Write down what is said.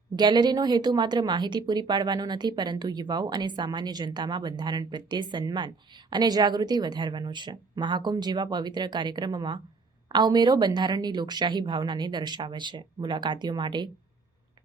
ગેલેરીનો હેતુ માત્ર માહિતી પૂરી પાડવાનો નથી, પરંતુ યુવાઓ અને સામાન્ય જનતામાં બંધારણ પ્રત્યે સન્માન અને જાગૃતિ વધારવાનો છે. મહાકુંભ જેવા પવિત્ર કાર્યક્રમમાં આ ઉમેરો બંધારણની લોકશાહી ભાવનાને દર્શાવે છે. મુલાકાતીઓ માટે.